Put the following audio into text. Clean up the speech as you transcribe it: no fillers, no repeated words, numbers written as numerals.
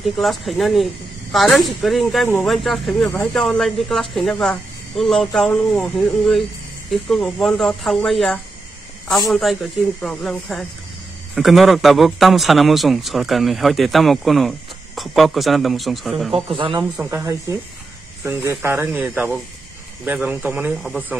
Class khainani current se kwrwi hwnkhe mobile charge khaimaya bahai khe online class khaina ba o lockdown wngo hinwi wngwi school bo bondo thangmaya. Aboni tai ko chini problem khai. Hwnkhe norok tabuk tamo sana muchung sorkarni hoite tamo kunu kok kwchana da muchung sorkar? Chwng kok kwchana muchung khe hai se, chwng je current ni tabuk bejal wng tongmani abo chwng.